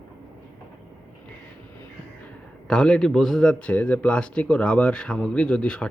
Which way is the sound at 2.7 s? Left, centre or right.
Centre.